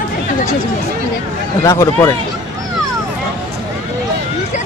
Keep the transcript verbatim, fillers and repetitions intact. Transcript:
রাখো পরে।